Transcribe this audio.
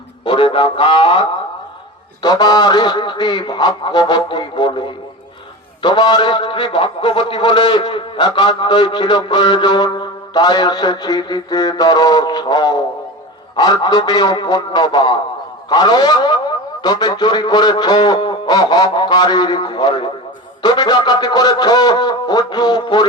ওরে ডাকাত, তোমার স্ত্রী ভাগ্যবতী বলে, তোমার স্ত্রী ভাগ্যবতী বলে একান্তই ছিল প্রয়োজন, তাই এসেছি দিতে দর্শন। আর তুমিও পুণ্যবান, কারণ তুমি চুরি করেছ অহংকারীর ঘরে, তুমি ডাকাতি করেছ উঁচু।